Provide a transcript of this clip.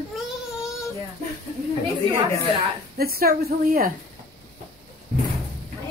Yeah. I think you watched that. Let's start with Aaliyah.